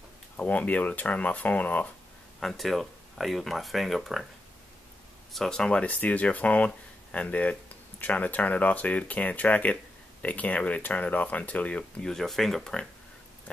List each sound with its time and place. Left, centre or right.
0.4 s speech: left
2.4 s speech: centre
5.3 s speech: centre; by 11.8 s left
12.0 s speech: centre